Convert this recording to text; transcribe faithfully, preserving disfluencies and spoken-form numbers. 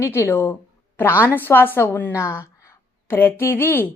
అన్నిటిలో ప్రాణశ్వాస ఉన్న ప్రతిదీ.